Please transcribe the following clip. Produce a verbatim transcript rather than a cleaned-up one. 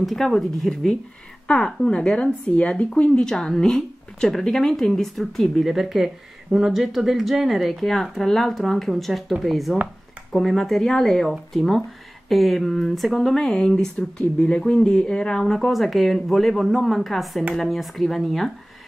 Dimenticavo di dirvi, ha una garanzia di quindici anni, cioè praticamente indistruttibile, perché un oggetto del genere, che ha tra l'altro anche un certo peso, come materiale è ottimo, e secondo me è indistruttibile, quindi era una cosa che volevo non mancasse nella mia scrivania.